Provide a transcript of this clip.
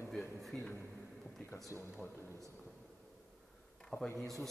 Wir in vielen Publikationen heute lesen können. Aber Jesus